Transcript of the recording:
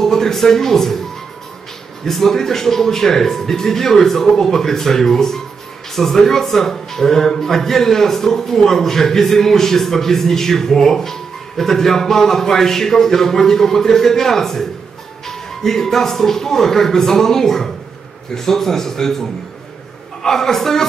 Облпотребсоюзы. И смотрите, что получается. Ликвидируется облпотребсоюз, создается отдельная структура уже без имущества, без ничего. Это для обмана пайщиков и работников потребкооперации. И та структура как бы замануха. То есть собственность остается у них. А остается.